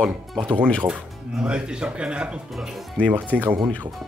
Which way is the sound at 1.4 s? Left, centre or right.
Right.